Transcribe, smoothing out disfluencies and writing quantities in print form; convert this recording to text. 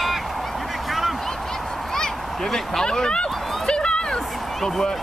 Give it, Callum. Give it, Callum. Two hands. Good work.